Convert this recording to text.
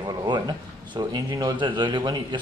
हो, होइन? So engine oil चाहिँ जहिले पनि।